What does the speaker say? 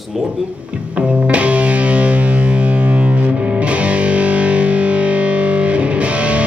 Noten.